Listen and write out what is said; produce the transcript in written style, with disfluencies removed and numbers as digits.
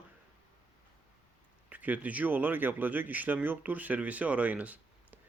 Tüketici olarak yapılacak işlem yoktur. Servisi arayınız.